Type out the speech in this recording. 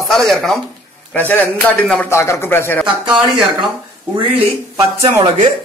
മസാല ചേർക്കണം. പ്രേക്ഷകർ എന്തായിട്ടും നമ്മൾ തകർക്കും പ്രേക്ഷകരെ. തക്കാളി ചേർക്കണം, ഉള്ളി, പച്ചമുളക്.